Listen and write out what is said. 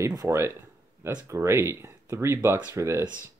Paid for it. That's great. $3 for this.